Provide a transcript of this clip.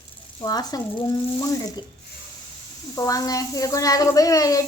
வாசம் கும்முன்னு இருக்குது. இப்போ வாங்க, இதை கொஞ்சம் அதை போய்.